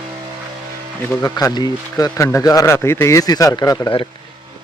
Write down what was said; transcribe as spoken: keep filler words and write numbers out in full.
हे बघा, खाली इतकं थंडगार राहतं इथे, ए सी सारखं राहतं डायरेक्ट.